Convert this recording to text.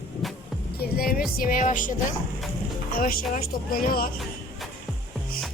Kedilerimiz yemeye başladı. Yavaş yavaş toplanıyorlar.